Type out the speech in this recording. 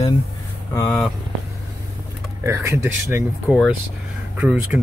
In. Air conditioning, of course, cruise control.